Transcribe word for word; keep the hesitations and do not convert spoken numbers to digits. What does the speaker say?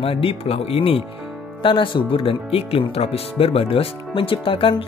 Di pulau ini. Tanah subur dan iklim tropis Barbados menciptakan